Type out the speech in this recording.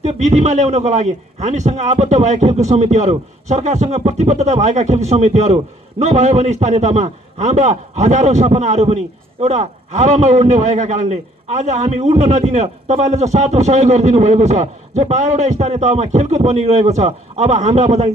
त्यो विधिमा ल्याउनको लागि हामीसँग आबद्ध भएका खेलकुद समितिहरू, सरकारसँग प्रतिबद्धता भएका खेलकुद समितिहरू नभयो भने स्थानीय तहमा हाम्रा हजारौँ सपनाहरू पनि एउटा हावामा उड्ने भएका कारणले आज हामी उड्न नदिन तपाईँले जो साथ र सहयोग गरिदिनु भएको छ, जो 12वटा स्थानीय तहमा खेलकुद बनिरहेको छ, अब हाम्रा बझाङ।